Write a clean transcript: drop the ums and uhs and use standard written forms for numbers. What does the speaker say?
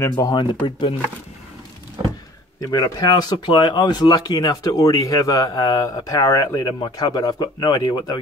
And behind the breadbin. Then we've got a power supply. I was lucky enough to already have a power outlet in my cupboard. I've got no idea what they were